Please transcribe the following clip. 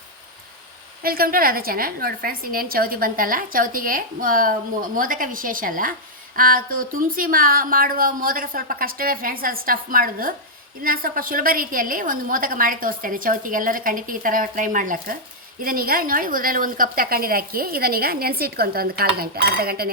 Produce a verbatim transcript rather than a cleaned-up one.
Welcome to Radha channel. ನೋಡಿ friends, ಇನ್ನೇನು ಚೌತಿ ಬಂತಲ್ಲ, ಚೌತಿಗೆ ಮೋ- ಮೋದಕ ವಿಶೇಷ ಅಲ್ಲ. ತುಂಬಿಸಿ ಮಾಡುವ ಮೋದಕ ಸ್ವಲ್ಪ ಕಷ್ಟವೇ ಫ್ರೆಂಡ್ಸ್, ಅದು ಸ್ಟಫ್ ಮಾಡೋದು. ಇದು ನಾನು ಸ್ವಲ್ಪ ಸುಲಭ ರೀತಿಯಲ್ಲಿ ಒಂದು ಮೋದಕ ಮಾಡಿ ತೋರಿಸ್ತೇನೆ ಚೌತಿಗೆ. ಎಲ್ಲರೂ ಖಂಡಿತ ಈ ಥರ ಟ್ರೈ ಮಾಡ್ಲಕ್ಕೆ. ಇದನ್ನೀಗ ನೋಡಿ, ಇದರಲ್ಲಿ ಒಂದು ಕಪ್ ತಗೊಂಡಿದ್ದು ಅಕ್ಕಿ. ಇದನ್ನೀಗ ನೆನೆಸಿಟ್ಕೊಂತ ಒಂದು ಕಾಲು ಗಂಟೆ, ಅರ್ಧ ಗಂಟೆ.